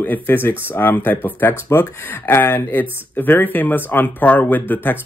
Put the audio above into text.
physics type of textbook, and it's very famous, on par with the textbook.